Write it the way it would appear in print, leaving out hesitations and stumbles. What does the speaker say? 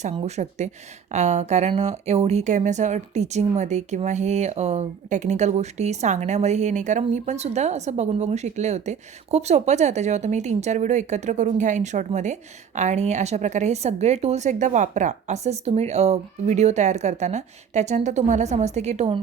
सांगू शकते. कारण एवढी काही मी असं टीचिंगमध्ये किंवा हे टेक्निकल गोष्टी सांगण्यामध्ये हे नाही, कारण मी पण सुद्धा असं बघून बघून शिकले होते. खूप सोपं जातं जेव्हा तुम्ही 3-4 व्हिडिओ एकत्र करून घ्या इनशॉटमध्ये आणि अशा प्रकारे हे सगळे टूल्स एकदा वापरा. असंच तुम्ही व्हिडिओ तयार करताना त्याच्यानंतर तुम्हाला समजते की टोन.